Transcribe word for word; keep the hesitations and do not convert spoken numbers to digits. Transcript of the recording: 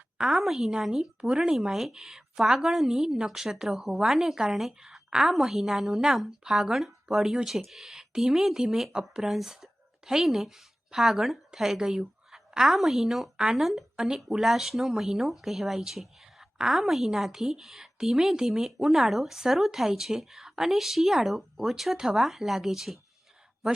આ મહિનાની પૂર્ણિમાએ ફાગણની નક્ષત્ર હોવાને કારણે આ મહિનાનું નામ ફાગણ પડ્યું છે. ધીમે ધીમે અપભ્રંશ થઈને ફાગણ થઈ ગયું. આ મહિનો આનંદ અને ઉલ્લાસનો મહિનો કહેવાય છે. આ મહિનાથી ધીમે ધીમે ઉનાળો શરૂ થાય છે અને શિયાળો ઓછો થવા લાગે છે.